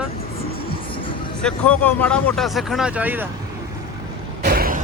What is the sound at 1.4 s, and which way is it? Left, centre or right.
Speech, centre.